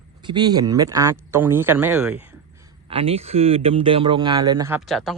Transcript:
พี่ๆเห็นเม็ดอาร์คตรงนี้กันไหมเอ่ย อันนี้คือเดิมๆโรงงานเลยนะครับ จะต้อง